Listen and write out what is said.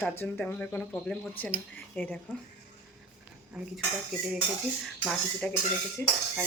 তার জন্য তেমনভাবে কোনো প্রবলেম হচ্ছে না। এই দেখো, আমি কিছুটা কেটে রেখেছি, মা কিছুটা কেটে রেখেছে। আর